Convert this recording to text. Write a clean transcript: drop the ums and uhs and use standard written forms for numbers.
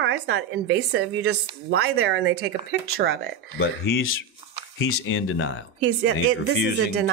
is not invasive. You just lie there and they take a picture of it. But he's in denial. This is a denial.